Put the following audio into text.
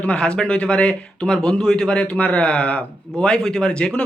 তোমার হাজব্যান্ড হইতে পারে, তোমার বন্ধু হইতে পারে, তোমার ওয়াইফ হইতে পারে, যে কোনো।